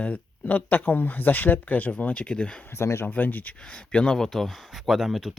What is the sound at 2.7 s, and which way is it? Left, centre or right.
Speech, left.